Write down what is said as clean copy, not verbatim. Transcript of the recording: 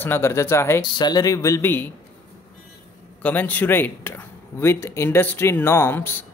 असणं गरजेचं आहे. Salary will be commensurate with industry norms.